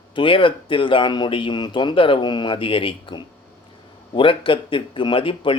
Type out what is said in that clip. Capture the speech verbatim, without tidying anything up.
துயரத்தில் தான் முடியும், தொந்தரவும் அதிகரிக்கும். உறக்கத்திற்கு மதிப்பளி.